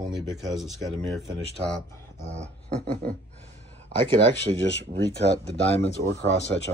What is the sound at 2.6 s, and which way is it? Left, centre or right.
Beatboxing, right.